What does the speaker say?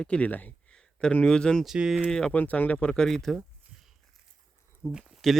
केलेलं आहे. तर नियोजनची आपण चांगल्या प्रकारे इथं केले.